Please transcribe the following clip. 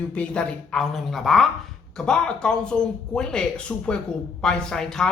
ပရိသတ်တွေအားလုံးမင်္ဂလာပါ။ကမ္ဘာအကောင်းဆုံးကွင်းလယ်အစုဖွဲ့ကိုပိုင်ဆိုင်ထား